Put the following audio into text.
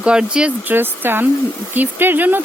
Gorgeous dress চান গিফটের জন্য।